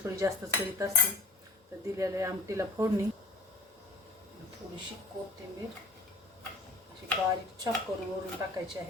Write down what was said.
थोडी जास्तच करीत असते. तर दिलेल्या आमटीला फोडणी, थोडीशी कोथिंबीर अशी बारीक चॉप करून वरून टाकायची आहे.